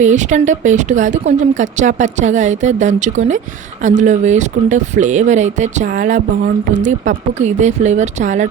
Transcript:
Paste అంటే paste కాదు, కొంచెం కచ్చా పచ్చాగా అయితే దంచుకొని అందులో వేసుకుంటే ఫ్లేవర్ అయితే చాలా బాగుంటుంది. పప్పుకి ఇదే ఫ్లేవర్ చాలా.